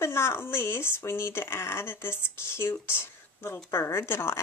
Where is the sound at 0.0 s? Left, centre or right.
Left.